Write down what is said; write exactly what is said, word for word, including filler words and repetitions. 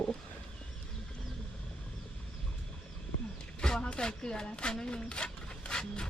พอเขาใส่เกลือแล้วใส่น้อยนึง